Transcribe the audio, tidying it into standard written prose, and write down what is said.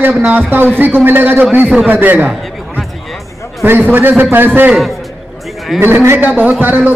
अब नाश्ता उसी को मिलेगा जो 20 रुपए देगा, तो इस वजह से पैसे मिलने का बहुत सारे लोग।